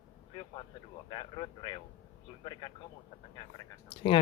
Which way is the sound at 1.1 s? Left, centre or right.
Centre.